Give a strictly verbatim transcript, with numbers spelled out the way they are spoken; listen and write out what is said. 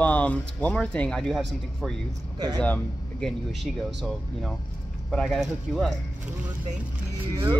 Um, one more thing, I do have something for you because um, again, you a Shego, so you know, but I gotta hook you up. Ooh, thank you.